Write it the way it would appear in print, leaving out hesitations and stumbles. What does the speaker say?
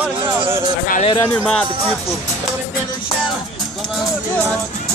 A galera animada, tipo.